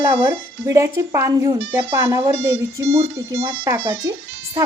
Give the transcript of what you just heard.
विड्याचे पान घेऊन त्या पानावर देवीची मूर्ती किंवा टाकाची स्थापना.